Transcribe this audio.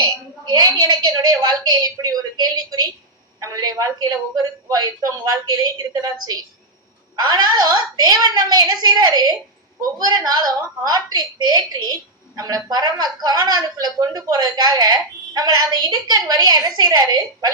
ஏன் எனக்கு என்னுடைய வாழ்க்கையில் இப்படி ஒரு கேள்விக்குறி நம்மளுடைய வாழ்க்கையில ஒவ்வொரு வாழ்க்கையிலையும் இருக்கதான் செய்யும். ஆனாலும் தேவன் நம்ம என்ன செய்யறாரு? ஒவ்வொரு நாளும் ஆற்றி தேற்றி நம்மளை பரம கானானுக்குள்ள கொண்டு போறதுக்காக நம்மளை அந்த இடுக்கண் வழியா என்ன செய்யறாரு?